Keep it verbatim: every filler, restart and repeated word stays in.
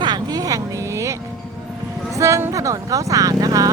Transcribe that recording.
ถานที่แห่งนี้ ซึ่งถนนข้าวสารนะคะ